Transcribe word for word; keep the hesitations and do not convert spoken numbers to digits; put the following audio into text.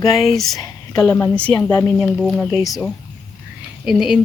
Guys, kalamansi, ang dami niyang bunga, guys, oh. Ini.